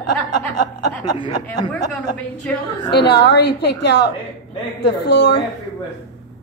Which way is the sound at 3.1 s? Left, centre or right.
Left.